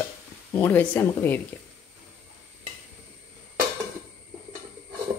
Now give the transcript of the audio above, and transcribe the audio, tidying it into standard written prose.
മൂടി വെച്ച് നമുക്ക് വേവിക്കാം.